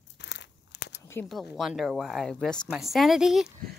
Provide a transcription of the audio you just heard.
People wonder why I risk my sanity.